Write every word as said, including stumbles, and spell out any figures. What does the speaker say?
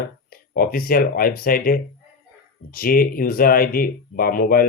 Official ওয়েবসাইটে যে user ID বা মোবাইল।